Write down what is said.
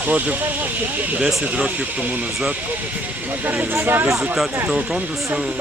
Ходив 10 років тому назад. І в результаті того конкурсу.